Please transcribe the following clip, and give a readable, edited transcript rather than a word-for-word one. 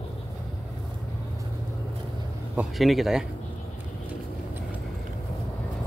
Oh, sini kita ya.